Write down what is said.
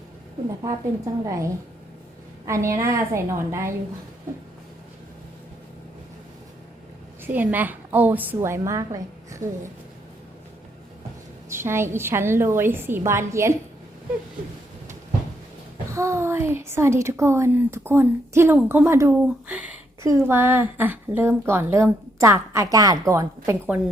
คุณภาพเป็นจังได อันนี้น่าใส่นอนได้อยู่ เห็นไหมโอ้สวยมากเลย คือ ใช่อีชั้นเลยสีบานเย็น เฮ้ยสวัสดีทุกคนทุกคนที่หลงเข้ามาดู คือว่า อ่ะ เริ่มก่อนเริ่มจากอากาศก่อนเป็นคน